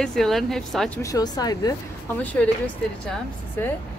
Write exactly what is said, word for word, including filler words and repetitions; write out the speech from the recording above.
Freezyaların hepsi açmış olsaydı ama şöyle göstereceğim size.